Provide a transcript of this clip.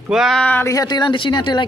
Wah, lihat Dilan, di sini ada.